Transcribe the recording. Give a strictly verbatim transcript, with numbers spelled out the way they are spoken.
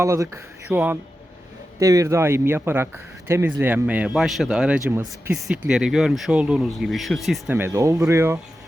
Bağladık. Şu an devir daim yaparak temizlenmeye başladı aracımız. Pislikleri görmüş olduğunuz gibi şu sisteme dolduruyor.